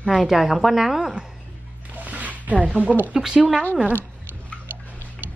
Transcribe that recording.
Nay trời không có nắng, trời không có một chút xíu nắng nữa.